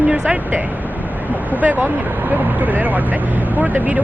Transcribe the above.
환율 쌀 때, 뭐 900원, 900원 밑으로 내려갈 때, 그럴 때 미리.